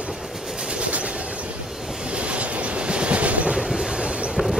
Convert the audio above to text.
(no speech)